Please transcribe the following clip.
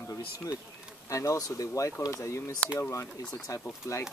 Very smooth. And also the white color that you may see around is a type of light.